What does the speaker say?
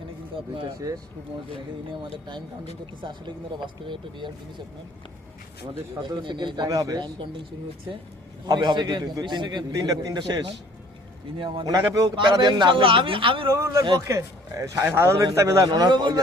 এখানে কিন্তু আপনার শেষ। খুব মনোযোগ দিয়ে উনি আমাদের টাইম কাউন্টিং করতেছে। আসলে কিন্তু এটা বাস্তবে একটা রিয়েল জিনিস আপনার। আমাদের 17 সেকেন্ড। হবে, হবে। টাইম কাউন্টিং শুরু হচ্ছে। হবে হবে, তিনটা শেষ। ইনি আমাদের ওনাকে পেয়েও প্যারা দেন না আপনি। আমি রবিউলের পক্ষে। সাধারণ চাপে যান ওনার।